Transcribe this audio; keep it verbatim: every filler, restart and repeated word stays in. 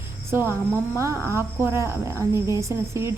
So అమ్మమ్మ ఆకుకూర అని వేసిన సీడ్స్.